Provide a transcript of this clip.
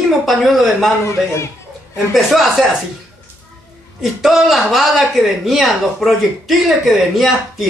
Mismo pañuelo de manos de él. Empezó a hacer así. Y todas las balas que venían, los proyectiles que venían,